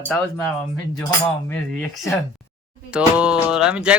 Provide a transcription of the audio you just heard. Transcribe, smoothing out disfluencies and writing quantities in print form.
બતાવું જ મારા મમ્મી, જો મારા મમ્મી રિએક્શન. તો રામી, જય.